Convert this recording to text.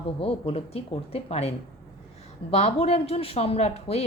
উপলব্ধি করতে পারেন। বাবর একজন সম্রাট হয়ে।